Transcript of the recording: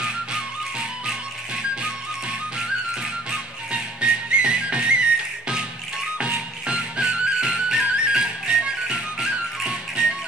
(no speech)